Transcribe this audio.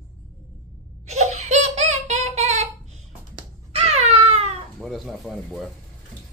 Boy, that's not funny, boy.